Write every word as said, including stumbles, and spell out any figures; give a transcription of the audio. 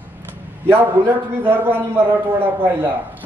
या उलट विदर्भ आणि मराठवाडा पाहिला.